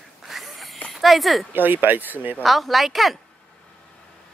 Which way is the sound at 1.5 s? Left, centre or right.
Right.